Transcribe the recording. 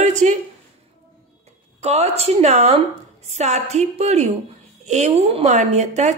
છે. કચ્છ નામ સાથી પડ્યું એવું માન્યતા.